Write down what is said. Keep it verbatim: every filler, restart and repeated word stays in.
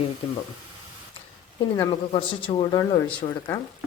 വേവിക്കുമ്പോൾ. ഇനി നമുക്ക് കുറച്ച് ചൂടുവെള്ളം ഒഴിച്ചു കൊടുക്കാം.